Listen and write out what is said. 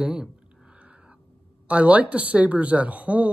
Game. I like the Sabres at home.